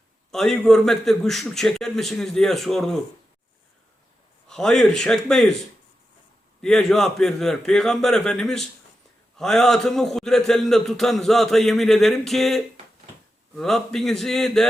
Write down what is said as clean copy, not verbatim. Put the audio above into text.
Ayı görmekte güçlük çeker misiniz diye sordu. Hayır, çekmeyiz diye cevap verdiler. Peygamber Efendimiz, hayatımı kudret elinde tutan zata yemin ederim ki Rabbinizi de